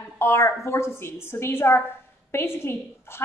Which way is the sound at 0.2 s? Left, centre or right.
Left.